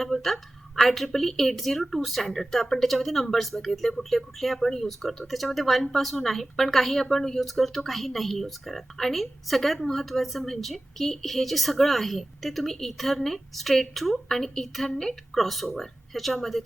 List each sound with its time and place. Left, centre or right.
0.0 s a woman's voice: centre